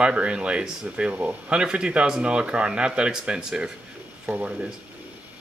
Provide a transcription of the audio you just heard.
Fiber inlays available. $150,000 car, not that expensive for what it is.